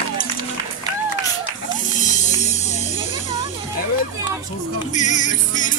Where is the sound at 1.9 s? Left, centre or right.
Left.